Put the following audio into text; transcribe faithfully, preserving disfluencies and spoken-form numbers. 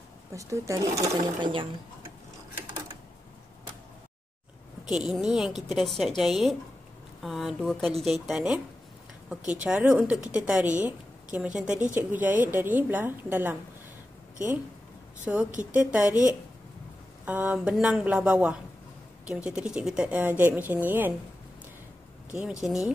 Lepas tu tarik dia panjang-panjang. Okey, ini yang kita dah siap jahit uh, dua kali jahitan eh. Okey, cara untuk kita tarik, okey, macam tadi cikgu jahit dari belah dalam. Okey. So kita tarik uh, benang belah bawah. Okey, macam tadi cikgu uh, jahit macam ni kan. Okey, macam ni.